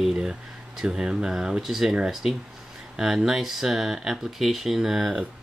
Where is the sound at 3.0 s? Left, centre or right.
Centre.